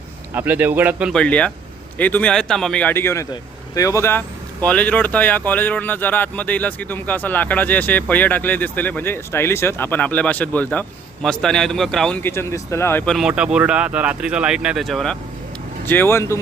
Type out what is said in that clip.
आपल्या देवगडात पण पडली हा. ए, तुम्ही आहेत थांबा, मी गाडी घेऊन येतोय. तर यो बघा कॉलेज रोड. तर या कॉलेज रोडनं जरा आतमध्ये येईलास की तुमका असं लाकडाचे असे फळये टाकले दिसतले, म्हणजे स्टायलिश आहेत, आपण आपल्या भाषेत बोलता. मस्त. आणि हय तुमका क्राऊन किचन दिसतला. हय पण मोठा बोर्ड हा. आता रात्रीचा लाईट नाही त्याच्यावर हा. जेवण.